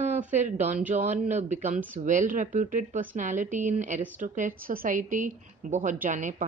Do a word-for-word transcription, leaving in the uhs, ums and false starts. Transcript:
फिर Don John becomes well reputed personality in aristocrat society, बहुत जाने।